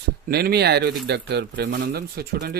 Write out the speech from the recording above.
నేను మీ ayurvedic doctor Premanandam. So చూడండి,